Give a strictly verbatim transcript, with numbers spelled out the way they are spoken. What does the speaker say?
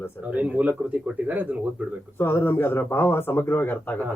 ಅವ್ರೇನ್ ಮೂಲ ಕೃತಿ ಕೊಟ್ಟಿದ್ದಾರೆ ಅದನ್ನ ಓದ್ಬಿಡ್ಬೇಕು. ಸೊ ಅದ್ರ ನಮ್ಗೆ ಅದರ ಭಾವ ಸಮಗ್ರವಾಗಿ ಅರ್ಥ ಆಗುತ್ತೆ.